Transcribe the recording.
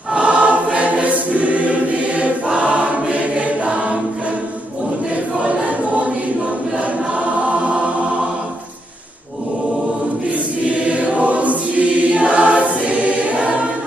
Auch wenn es kühl wird, warme Gedanken und den vollen Mond in dunkler Nacht. Und bis wir uns wiedersehen,